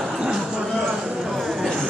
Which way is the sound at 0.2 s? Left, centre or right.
Centre.